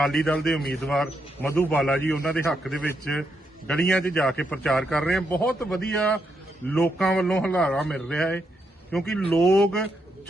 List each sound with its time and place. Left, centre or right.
0.3 s a man's voice: centre